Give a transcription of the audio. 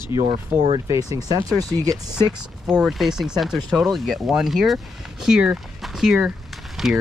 Your forward-facing sensor. So you get 6 forward-facing sensors total. You get one here, here, here, here,